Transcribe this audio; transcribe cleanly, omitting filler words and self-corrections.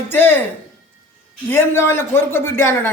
అయితే ఏం కావాలో కోరుకో బిడ్డ అన్నాడు.